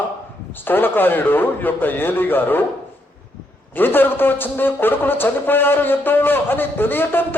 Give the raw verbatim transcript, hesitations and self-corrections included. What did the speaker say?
స్థూలకాయుడు ఈ యొక్క ఏలీ గారు. ఏం జరుగుతూ వచ్చింది? కొడుకులు చనిపోయారు యుద్ధంలో అని తెలియటంతో.